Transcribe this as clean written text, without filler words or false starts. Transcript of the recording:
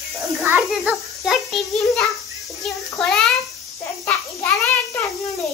ଘର ତ ଟିଫିନଟା ଖୋଲା।